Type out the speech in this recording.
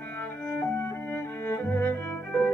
(no speech)